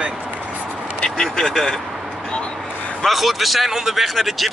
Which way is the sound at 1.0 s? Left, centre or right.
Centre.